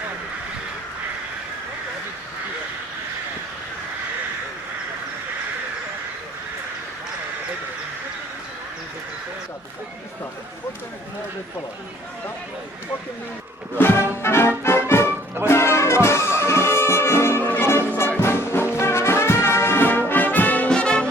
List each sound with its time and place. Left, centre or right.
13.7 s music: left
18.2 s brass instrument: left
20.7 s music: centre